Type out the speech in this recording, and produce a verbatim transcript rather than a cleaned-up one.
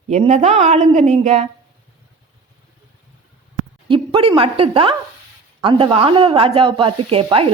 என்னதான் ஆளுங்க நீங்க? இப்படி மட்டும்தான் அந்த வானர ராஜாவை பார்த்து கேட்பா.